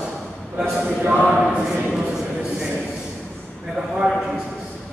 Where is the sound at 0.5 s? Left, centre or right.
Right.